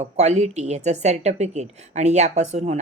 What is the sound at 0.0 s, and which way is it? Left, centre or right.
A woman's voice, right.